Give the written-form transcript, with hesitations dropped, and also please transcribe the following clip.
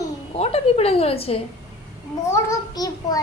কটা পিঁপড়ে ধরেছে? বড় পিঁপড়া।